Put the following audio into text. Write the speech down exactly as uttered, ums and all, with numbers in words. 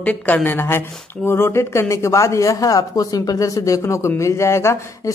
Rotate कर लेना है। रोटेट करने के बाद यह आपको सिंपल तरह से देखने को मिल जाएगा।